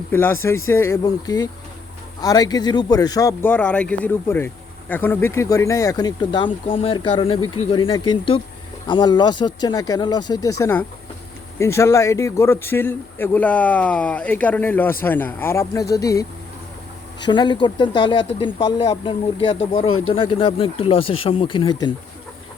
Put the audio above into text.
Plus হয়েছে এবং কি 2.5 কেজির উপরে, সব গড় 2.5 কেজির উপরে। এখনও বিক্রি করি নাই, এখন একটু দাম কমের কারণে বিক্রি করি না, কিন্তু আমার লস হচ্ছে না। কেন লস হইতেছে না? ইনশাল্লাহ এটি গ্রোথশীল, এগুলা এই কারণে লস হয় না। আর আপনি যদি সোনালি করতেন তাহলে এতদিন পারলে আপনার মুরগি এত বড় হইতো না, কিন্তু আপনি একটু লসের সম্মুখীন হইতেন।